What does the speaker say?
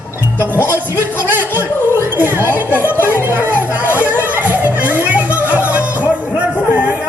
จะขอเอาชีวิตเขาแลกเว้ย ขอปกป้องรักษา วิ่งเข้ามาชนพระแสง